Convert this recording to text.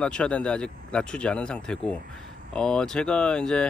낮춰야 되는데 아직 낮추지 않은 상태고, 제가 이제